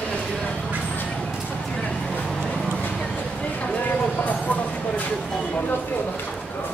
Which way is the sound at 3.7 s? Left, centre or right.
Left.